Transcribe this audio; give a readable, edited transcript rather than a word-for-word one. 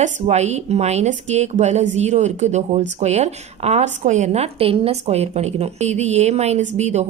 Y minus கேக்கு பதிலாக 0 இருக்குது, the whole square. R ஸ்கொயர்னா 10 square பண்ணிக்கணும். இது a minus b the